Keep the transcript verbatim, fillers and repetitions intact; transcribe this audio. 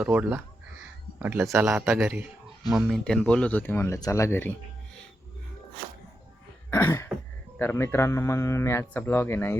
रोडला. म्हटलं चला आता घरी. मम्मी त्यांनी बोलत होती, म्हणलं चला घरी. तर मित्रांनो, मग मी आजचा ब्लॉग आहे ना.